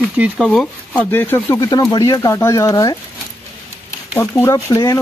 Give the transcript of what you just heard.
चीज़ का वो आप देख सकते हो कितना बढ़िया काटा जा रहा है और पूरा प्लेन।